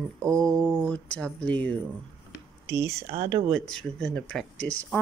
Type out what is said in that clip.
O, W. These are the words we're going to practice on.